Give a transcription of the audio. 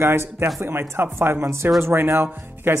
Guys, definitely on my top 5 Monsteras right now. If you guys